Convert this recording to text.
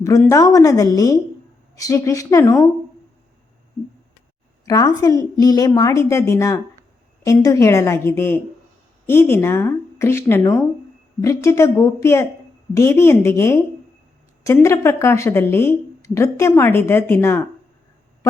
ಬೃಂದಾವನದಲ್ಲಿ ಶ್ರೀಕೃಷ್ಣನು ರಾಸಲೀಲೆ ಮಾಡಿದ ದಿನ ಎಂದು ಹೇಳಲಾಗಿದೆ. ಈ ದಿನ ಕೃಷ್ಣನು ಬ್ರಿಜದ ಗೋಪಿಯ ದೇವಿಯೊಂದಿಗೆ ಚಂದ್ರಪ್ರಕಾಶದಲ್ಲಿ ನೃತ್ಯ ಮಾಡಿದ ದಿನ.